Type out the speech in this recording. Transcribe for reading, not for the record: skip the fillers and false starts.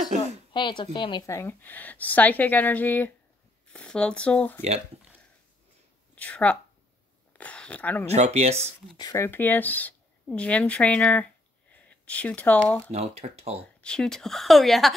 Hey, it's a family thing. Psychic Energy. Floatzel. Yep. I don't know. Tropius. Tropius. Gym Trainer. Chutal. No, Turtle. Chutal. Oh, yeah.